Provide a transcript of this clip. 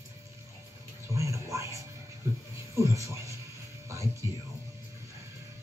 So I had a wife. She was beautiful, like you.